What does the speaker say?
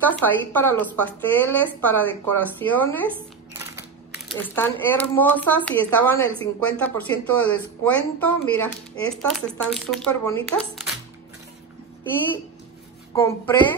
Ahí para los pasteles, para decoraciones. Están hermosas y estaban el 50% de descuento. Mira, estas están súper bonitas. Y compré.